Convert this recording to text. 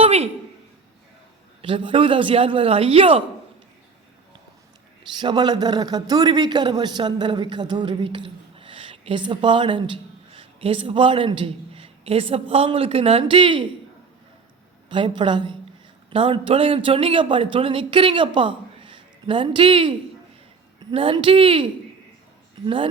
பூமி வருவதாசி யார்? ஐயோ சபலதர கத்தூரிபி கரப சந்தலவி கத்தூரிபி கரப. ஏசப்பா நன்றி, ஏசப்பா நன்றி, ஏசப்பா உங்களுக்கு நன்றி. பயப்படாதே, நான் துணை சொன்னீங்கப்பா, துணை நிற்கிறீங்கப்பா. நன்றி, நன்றி, நன்றி.